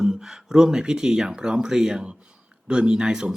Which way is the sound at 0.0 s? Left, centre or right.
Centre.